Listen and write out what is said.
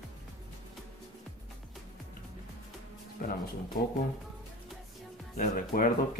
Esperamos un poco. Les recuerdo